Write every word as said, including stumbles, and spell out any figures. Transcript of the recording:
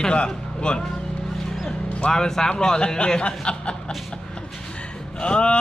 ตัวคน ว่าเป็นสามล้อเลยเลย เออ